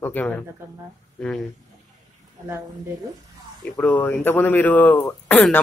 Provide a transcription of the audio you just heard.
Okay madam. బద్ధకంగా అలా ఉండేది. ఇప్పుడు ఇంతకుముందు మీరు.